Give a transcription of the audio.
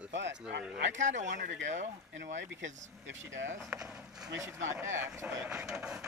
But I kind of want her to go in a way because if she does, I mean, she's my ex, but.